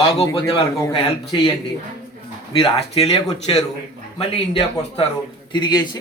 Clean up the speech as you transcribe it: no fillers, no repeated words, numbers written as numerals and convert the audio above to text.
బాగోపోతే వాళ్ళకి ఒక హెల్ప్ చేయండి. మీరు ఆస్ట్రేలియాకి వచ్చారు, మళ్ళీ ఇండియాకి వస్తారు, తిరిగేసి.